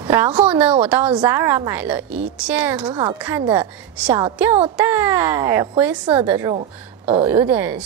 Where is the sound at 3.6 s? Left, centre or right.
Centre.